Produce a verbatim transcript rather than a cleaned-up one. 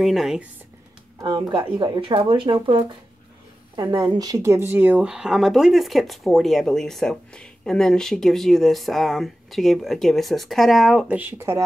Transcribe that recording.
Nice. Um, got you got your traveler's notebook, and then she gives you, um, I believe this kit's forty, I believe so. And then she gives you this, um, she gave, gave us this cutout that she cut out.